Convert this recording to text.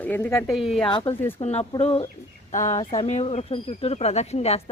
ఎందుకంటే ఈ ఆకులు తీసుకున్నప్పుడు శమీ వృక్షం చుట్టూరు ప్రదక్షిణ చేస్తారు.